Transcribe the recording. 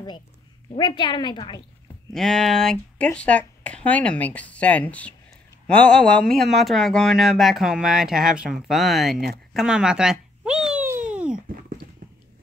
It. Ripped out of my body. Yeah, I guess that kind of makes sense. Well, oh well, me and Mothra are going back home to have some fun. Come on, Mothra. Whee!